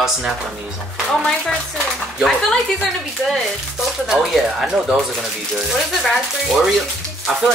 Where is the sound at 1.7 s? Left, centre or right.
Centre.